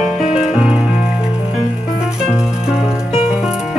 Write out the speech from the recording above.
(no speech)